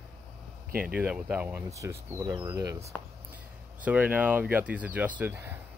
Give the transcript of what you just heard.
Can't do that with that one. It's just whatever it is. So right now I've got these adjusted.